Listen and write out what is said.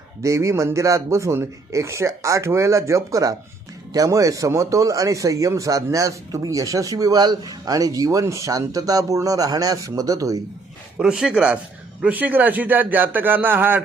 देवी मंदिरात बसून 108 वेळेला जप करा. त्यामुळे समतोल आणि संयम साधण्यास तुम्ही यशस्वी व्हाल आणि जीवन शांततापूर्ण राहण्यास मदत होईल. वृश्चिक रास. वृश्चिक राशीच्या जातकांना हा.